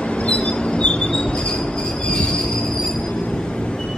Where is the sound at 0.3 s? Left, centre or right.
Left.